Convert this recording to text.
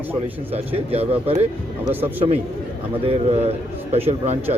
Installations আছে, যার ব্যাপারে আমরা সবসময় আমাদের স্পেশাল ব্রাঞ্চ।